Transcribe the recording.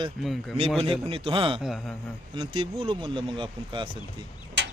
मग काय, मोठ्याला. मी पण हे कोणी येतो हा. हा हा हा आणि ते बोलू म्हणलं मग आपण काय असेल ते.